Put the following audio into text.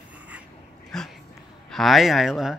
Hi, Isla.